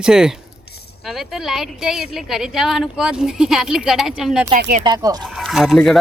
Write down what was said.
છે. હવે તો લાઈટ જઈ એટલે ઘરે જવાનું કો જ નહીં. આટલી કડાચમ નતા કેતા કો. આટલી.